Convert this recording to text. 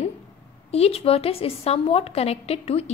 Each vertex is somewhat connected to